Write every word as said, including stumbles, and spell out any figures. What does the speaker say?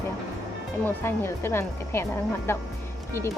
Cái màu xanh thì tức là cái thẻ đang hoạt động. Khi đi.